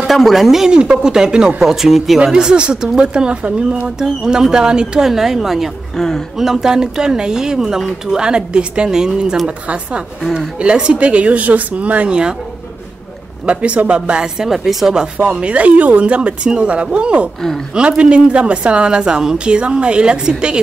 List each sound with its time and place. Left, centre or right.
0.0 s speech: centre
5.9 s speech: centre
6.3 s speech: centre
10.6 s a woman's voice: right
13.5 s a woman's voice: right; by 15.0 s centre
15.1 s a woman's voice: right